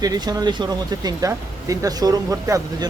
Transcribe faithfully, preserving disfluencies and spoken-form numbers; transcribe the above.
Traditionally showroom হচ্ছে তিনটা, তিনটা শোরুম ভর্তি আপনাদের জন্য।